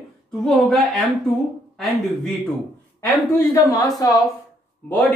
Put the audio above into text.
तो वो होगा m2 and v2। M2 is the mass of body.